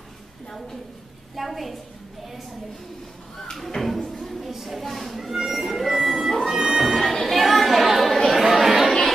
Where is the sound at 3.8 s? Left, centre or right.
Centre.